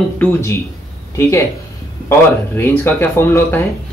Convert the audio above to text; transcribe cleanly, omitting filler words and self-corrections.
2g, ठीक है। और रेंज का क्या फॉर्मूला होता है?